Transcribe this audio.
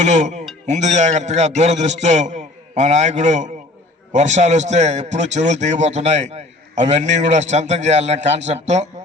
ముందు జాగ్రత్తగా దూరదృష్టితో మా నాయకుడు వర్షాలు వస్తే ఎప్పుడూ చెరువులు తెగిపోతున్నాయి, అవన్నీ కూడా స్ట్రెంథన్ చేయాలనే కాన్సెప్ట్తో.